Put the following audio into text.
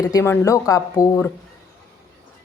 कीर्तिमन लोकापूर.